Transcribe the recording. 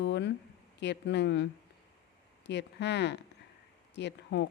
0717576